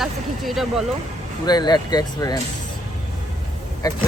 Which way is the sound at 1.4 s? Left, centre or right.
Centre.